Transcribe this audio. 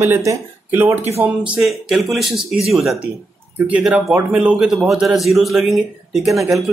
में लेते हैं। किलोवाट की फॉर्म से कैलकुलेशंस इजी हो जाती है, क्योंकि अगर आप वॉट में लोगे तो बहुत ज़्यादा जीरोज लगेंगे, ठीक है ना।